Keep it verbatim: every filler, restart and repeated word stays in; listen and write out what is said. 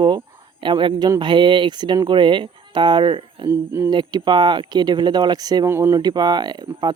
একজন ভাইয়ে অ্যাক্সিডেন্ট করে তার একটি পা কেটে ফেলে দেওয়া লাগছে এবং অন্যটি পা। পা।